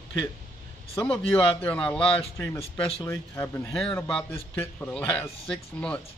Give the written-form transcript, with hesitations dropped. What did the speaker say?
Pit. Some of you out there on our live stream especially have been hearing about this pit for the last 6 months.